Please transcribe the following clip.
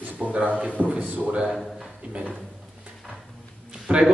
Risponderà anche il professore in merito. Prego.